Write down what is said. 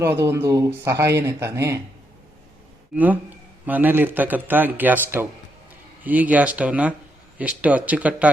ಅದು ಒಂದು ಸಹಾಯನೇ ತಾನೇ. ಇನ್ನು ಮನೇಲಿರ್ತಕ್ಕಂಥ ಗ್ಯಾಸ್ ಸ್ಟವ್, ಈ ಗ್ಯಾಸ್ ಸ್ಟವ್ನ ಎಷ್ಟು ಅಚ್ಚುಕಟ್ಟಾಗಿ.